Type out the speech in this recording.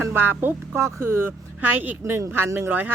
ธันวาปุ๊บก็คือให้อีก 1,100